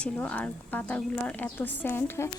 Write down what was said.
ছিল আর পাতাগুলোর এত সেন্ট।